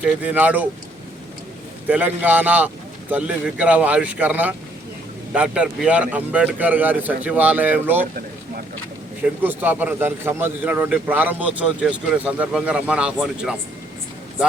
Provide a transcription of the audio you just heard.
తేదీ నాడు తెలంగాణ తల్లి విగ్రహం ఆవిష్కరణ డాక్టర్ బిఆర్ అంబేద్కర్ గారి సచివాలయంలో శంకుస్థాపన, దానికి సంబంధించినటువంటి ప్రారంభోత్సవం చేసుకునే సందర్భంగా రమ్మని ఆహ్వానించినాం.